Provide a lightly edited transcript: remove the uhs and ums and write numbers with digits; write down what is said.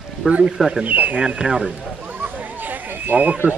30 seconds and counting. All systems.